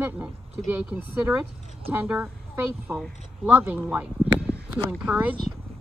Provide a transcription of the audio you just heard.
Commitment to be a considerate, tender, faithful, loving wife, to encourage,